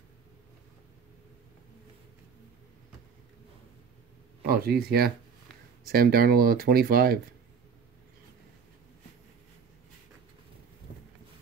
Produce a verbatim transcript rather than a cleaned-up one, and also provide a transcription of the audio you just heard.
Oh, jeez, yeah. Sam Darnold, uh, twenty-five.